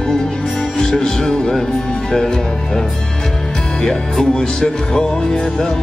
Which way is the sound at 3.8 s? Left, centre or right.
Centre.